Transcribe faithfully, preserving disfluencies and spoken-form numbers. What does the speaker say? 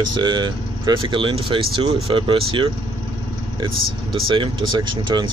There's the graphical interface too. If I press here, it's the same, the section turns.